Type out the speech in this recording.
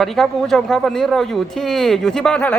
วัสดีครับคุณผู้ชมครับวันนี้เราอยู่ที่บ้านอะไร